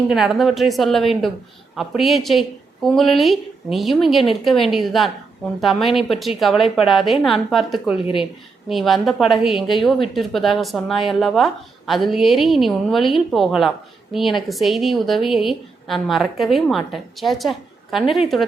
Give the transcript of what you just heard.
இங்கு நடந்தவற்றை சொல்ல வேண்டும். அப்படியே செய். பூங்குழலி, நீயும் இங்கே நிற்க வேண்டியதுதான். உன் தமையனை பற்றி கவலைப்படாதே, நான் பார்த்து கொள்கிறேன். நீ வந்த படகு எங்கேயோ விட்டிருப்பதாக சொன்னாயல்லவா? அதில் ஏறி இனி உன் வழியில் போகலாம். நீ எனக்கு செய்த உதவியை நான் மறக்கவே மாட்டேன். சேச்சே, கண்ணீரை.